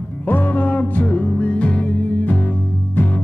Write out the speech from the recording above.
Hold on to me.